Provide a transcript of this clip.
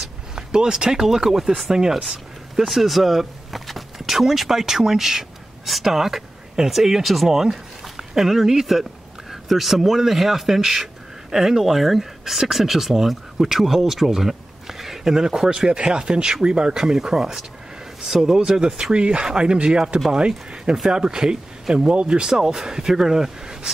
But let's take a look at what this thing is. This is a 2-inch by 2-inch stock, and it's 8 inches long. And underneath it, there's some 1.5-inch angle iron, 6 inches long, with two holes drilled in it. And then of course we have half-inch rebar coming across. So those are the three items you have to buy and fabricate and weld yourself if you're going to